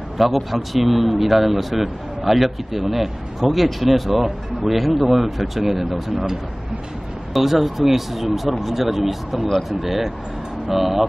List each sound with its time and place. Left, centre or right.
0.2 s speech: centre
7.3 s speech: centre